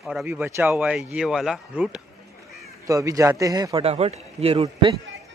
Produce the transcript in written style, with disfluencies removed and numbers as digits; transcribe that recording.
और अभी बचा हुआ है ये वाला रूट, तो अभी जाते हैं फटाफट ये रूट पे।